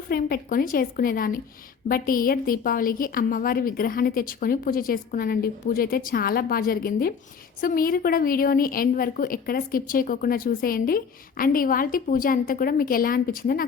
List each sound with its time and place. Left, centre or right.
0.1 s a woman's voice: left